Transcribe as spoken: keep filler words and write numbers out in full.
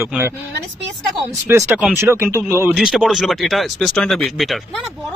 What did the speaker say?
মানে মানে স্পেসটা কম ছিল। স্পেসটা কম ছিল, কিন্তু জিনিসটা বড় ছিল, বাট এটা স্পেসটা অনেকটা বেটার। না না, বড়।